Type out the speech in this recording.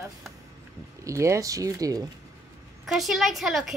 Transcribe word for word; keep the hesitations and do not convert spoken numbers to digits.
Yes, you do. Because she likes Hello Kitty.